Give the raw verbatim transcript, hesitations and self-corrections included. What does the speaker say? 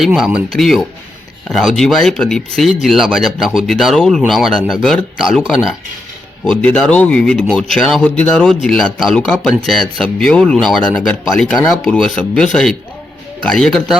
મહામંત્રીઓ રાવજીભાઈ, પ્રદીપસિંહ, જિલ્લા ભાજપના હોદ્દેદારો, લુણાવાડા નગર તાલુકાના હોદ્દેદારો, વિવિધ મોરચાના હોદ્દેદારો, જિલ્લા તાલુકા પંચાયત સભ્યો, લુણાવાડા નગરપાલિકાના પૂર્વ સભ્યો સહિત કાર્યકર્તા.